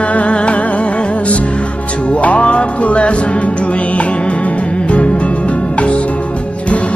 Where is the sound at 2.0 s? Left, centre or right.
Left.